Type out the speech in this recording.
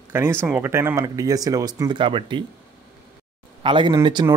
కనీసం ఒకటైనా మనకి డిఎస్సిలో వస్తుంది కాబట్టి. అలాగే నిన్న ఇచ్చిన.